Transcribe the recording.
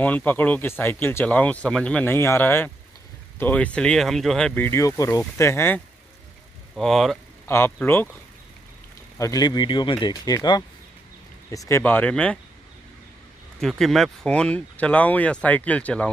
Phone पकड़ूँ कि cycle चलाऊँ, समझ में नहीं आ रहा है। तो इसलिए हम जो है वीडियो को रोकते हैं और आप लोग अगली वीडियो में देखिएगा इसके बारे में, क्योंकि मैं फ़ोन चलाऊँ या साइकिल चलाऊँ।